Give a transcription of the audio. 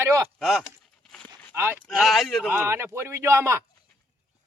રહ્યો. હા. આ હા, હાલ્યો તમારો. આને પોરવી જો આમાં.